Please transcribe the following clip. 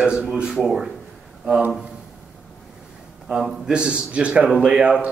As it moves forward. This is just kind of a layout.